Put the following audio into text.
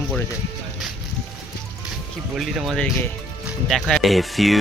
পড়েছে। কি বললি তোমাদেরকে, দেখো। A few.